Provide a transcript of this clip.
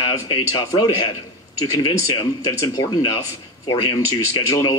Have a tough road ahead to convince him that it's important enough for him to schedule an